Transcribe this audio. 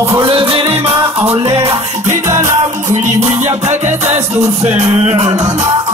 Faut lever les mains en l'air, et de la Willy William, t'as nous faire.